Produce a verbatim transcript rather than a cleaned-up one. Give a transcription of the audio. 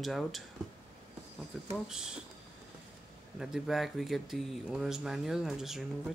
Out of the box, and at the back we get the owner's manual. I'll just remove it.